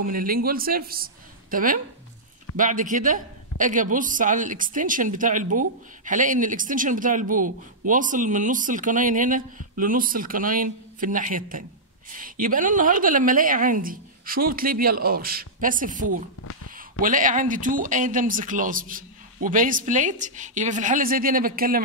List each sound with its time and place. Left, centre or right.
0.0 s a man's voice: right